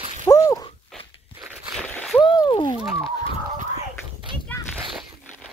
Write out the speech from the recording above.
Woo! Woo!